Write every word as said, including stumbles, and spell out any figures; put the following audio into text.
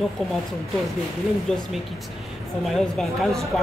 Not come out on Thursday. Let me just make it for my husband. Ka nzukọ.